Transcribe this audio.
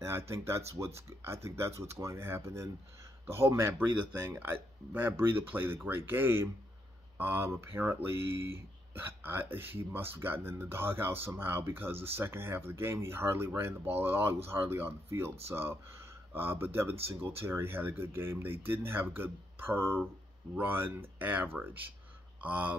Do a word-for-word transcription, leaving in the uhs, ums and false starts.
And I think that's what's I think that's what's going to happen. And the whole Matt Breida thing, I, Matt Breida played a great game. Um, apparently, I, he must have gotten in the doghouse somehow, because the second half of the game, he hardly ran the ball at all. He was hardly on the field. So, uh, but Devin Singletary had a good game. They didn't have a good per run average. Um,